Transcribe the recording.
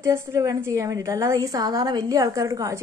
വ്യത്യാസത്തിൽ വേണം ചെയ്യാൻ വേണ്ടിയിട്ട്. അല്ലാതെ ഈ സാധാരണ വലിയ ആൾക്കാരോട്.